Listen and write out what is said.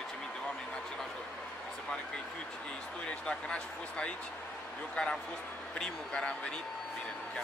10.000 de oameni în același loc. Mi se pare că e huge, e istorie și dacă n-aș fi fost aici, eu care am fost primul care am venit, bine, nu chiar.